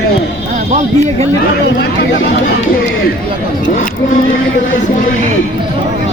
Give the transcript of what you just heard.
বল দিয়ে খেললে।